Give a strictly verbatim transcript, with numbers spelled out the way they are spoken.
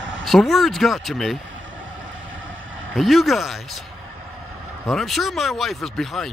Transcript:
So words got to me, and you guys, and I'm sure my wife is behind.